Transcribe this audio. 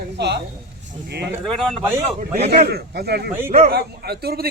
తూర్పు.